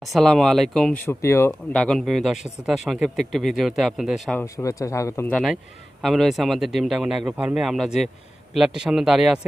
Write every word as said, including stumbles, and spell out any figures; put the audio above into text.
আসসালামু আলাইকুম সুপ্রিয় ড্রাগন প্রেমী দর্শক শ্রোতা, সংক্ষিপ্ত একটি ভিডিওতে আপনাদের শুভেচ্ছা স্বাগতম জানাই। আমি রয়েছে আমাদের ডিম ড্রাগন অ্যাগ্রো ফার্মে। আমরা যে প্লেটটির সামনে দাঁড়িয়ে আছি।